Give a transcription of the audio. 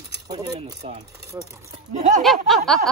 Put him in the sun. Okay.